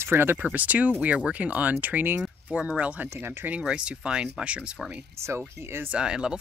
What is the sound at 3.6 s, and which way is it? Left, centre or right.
Speech, centre.